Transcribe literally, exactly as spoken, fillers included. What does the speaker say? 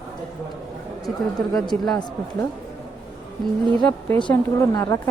ಚಿತ್ರದುರ್ಗ ಜಿಲ್ಲಾ ಹಾಸ್ಪಿಟ್ಲು. ಇಲ್ಲಿರೋ ಪೇಷಂಟ್ಗಳು ನರಕ.